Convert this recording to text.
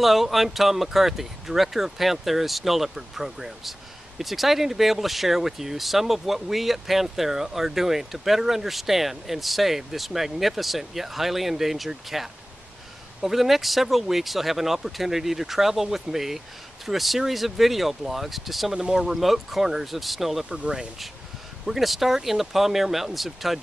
Hello, I'm Tom McCarthy, Director of Panthera's Snow Leopard Programs. It's exciting to be able to share with you some of what we at Panthera are doing to better understand and save this magnificent yet highly endangered cat. Over the next several weeks, you'll have an opportunity to travel with me through a series of video blogs to some of the more remote corners of snow leopard range. We're going to start in the Pamir Mountains of